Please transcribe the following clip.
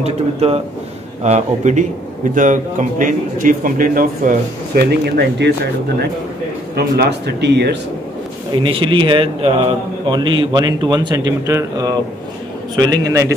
With the OPD with the complaint, chief complaint of swelling in the anterior side of the neck from last 30 years. Initially had only 1 into 1 centimeter swelling in the anterior.